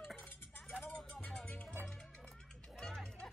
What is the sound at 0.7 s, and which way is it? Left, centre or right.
Music, left.